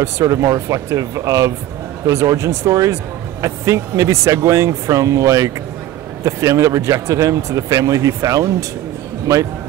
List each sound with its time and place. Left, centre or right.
0.0 s speech: right